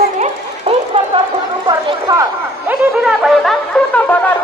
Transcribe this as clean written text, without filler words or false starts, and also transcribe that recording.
20 वर्ष पुग्नुपर्नेछ। यदि विवाह भएमा तुरन्त बदर।